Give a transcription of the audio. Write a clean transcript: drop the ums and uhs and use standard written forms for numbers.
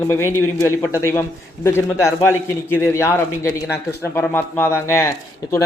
நம்ம வேண்டி விரும்பி வழிபட்ட தெய்வம் இந்த ஜென்மத்தை அர்பாலிக்கு நிற்கிது. அது யார் அப்படின்னு கேட்டிங்கன்னா கிருஷ்ண பரமாத்மா தாங்க. இத்துடன்.